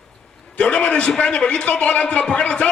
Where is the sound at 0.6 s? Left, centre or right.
Left.